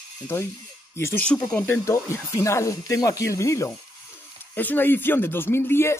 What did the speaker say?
Entonces, y estoy súper contento y al final tengo aquí el vinilo. Es una edición de 2010.